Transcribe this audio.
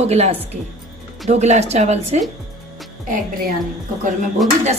2 गिलास चावल से एक बिरयानी कुकर में, वो भी 10।